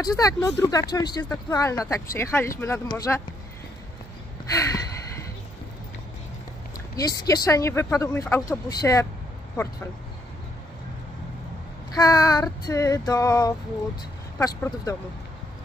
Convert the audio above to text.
Znaczy tak, no druga część jest aktualna, tak, przyjechaliśmy nad morze. Gdzieś z kieszeni wypadł mi w autobusie portfel. Karty, dowód, paszport w domu.